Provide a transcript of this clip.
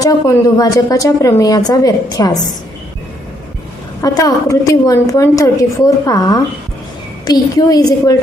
कोनदुभाजकाच्या प्रमेयाचा व्यत्यास. आता आकृती 1.34 पहा. PQ is equal.